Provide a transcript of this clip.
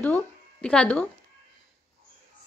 दो, दिखा दो।